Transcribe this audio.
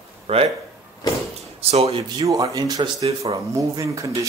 Right? So if you are interested for a move-in condition,